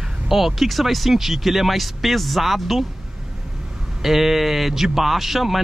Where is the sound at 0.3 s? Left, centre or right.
Centre.